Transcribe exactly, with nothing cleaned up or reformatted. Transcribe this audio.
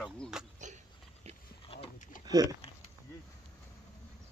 라고.